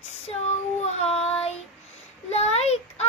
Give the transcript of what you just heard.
So high, like.